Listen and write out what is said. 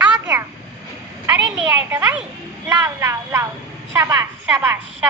आ गया। अरे ले आए दवाई? लाओ लाओ लाओ, शाबाश शाबाश।